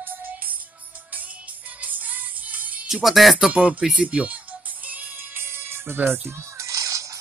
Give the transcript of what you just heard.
Chúpate esto por el principio. Espera, chicos.